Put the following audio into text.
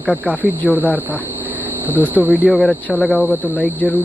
का काफ़ी ज़ोरदार था। तो दोस्तों वीडियो अगर अच्छा लगा होगा तो लाइक ज़रूर।